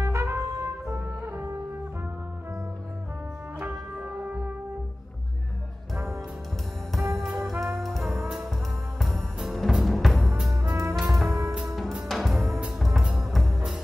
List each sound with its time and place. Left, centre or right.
0.0 s brass instrument: right
3.5 s music: right
6.9 s brass instrument: centre
9.0 s music: centre
10.5 s music: right
11.0 s music: centre